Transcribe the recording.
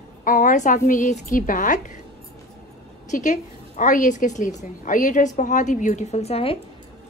और साथ में ये इसकी बैक, ठीक है, और ये इसके स्लीव्स हैं। और ये ड्रेस बहुत ही ब्यूटीफुल सा है।